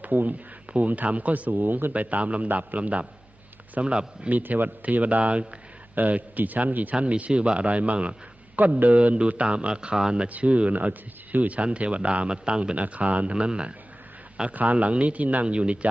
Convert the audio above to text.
ภูมิธรรมก็สูงขึ้นไปตามลำดับลำดับ สำหรับมีเทวดา กี่ชั้นกี่ชั้นมีชื่อว่าอะไรบ้างล่ะก็เดินดูตามอาคารนะชื่อนะเอาชื่อชั้นเทวดามาตั้งเป็นอาคารทั้งนั้นแหละ อาคารหลังนี้ที่นั่งอยู่ใน